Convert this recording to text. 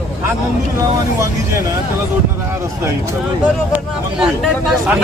हा नंदुरगाव आणि वांगी जे आहे ना, त्याला जोडणारा हा रस्ता आहे इथला. मंगोळी.